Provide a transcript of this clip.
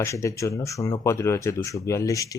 ভাষীদের জন্য শূন্যপদ রয়েছে 242টি।